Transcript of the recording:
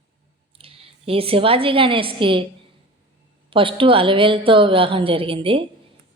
ఈ శివాజీ గణేష్కి ఫస్ట్ అలివేలుతో వివాహం జరిగింది.